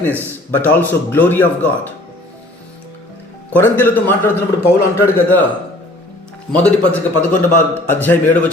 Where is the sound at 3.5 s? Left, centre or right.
Centre.